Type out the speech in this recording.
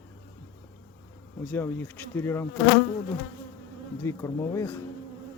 Взяв їх 4 рамки розплоду, 2 кормових.